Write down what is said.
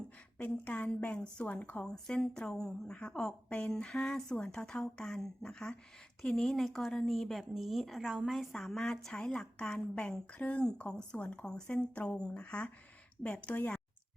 เป็นการแบ่งส่วนของเส้นตรงนะคะ ออกเป็น 5 ส่วนเท่าๆกันนะคะ ทีนี้ในกรณีแบบนี้เราไม่สามารถใช้หลักการแบ่งครึ่งของส่วนของเส้นตรงนะคะ แบบตัวอย่าง